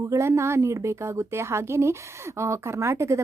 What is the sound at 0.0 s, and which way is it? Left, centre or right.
A woman's voice, right.